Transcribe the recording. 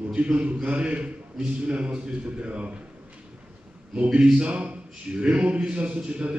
Motiv pentru care misiunea noastră este de a mobiliza și remobiliza societatea.